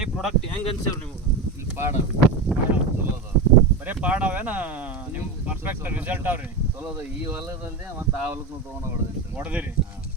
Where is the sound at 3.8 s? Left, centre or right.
Right.